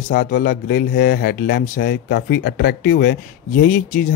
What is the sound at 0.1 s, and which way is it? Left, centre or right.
Speech, left.